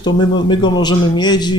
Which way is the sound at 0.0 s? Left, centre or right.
Centre.